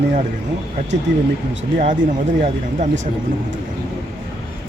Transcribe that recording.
நாடு வேணும், கட்சி தீவை மீட்கணும்னு சொல்லி ஆதீனம், மதுரை ஆதீனம் வந்து அமித்ஷா மனு கொடுத்துருக்காங்க.